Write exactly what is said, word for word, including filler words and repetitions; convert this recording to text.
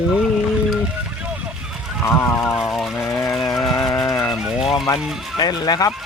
อ้าวเนี่ยหมูมันเต้นแล้วครับ